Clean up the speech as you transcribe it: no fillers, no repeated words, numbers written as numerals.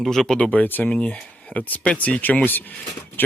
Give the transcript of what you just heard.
Дуже подобається мені. От спеції чомусь.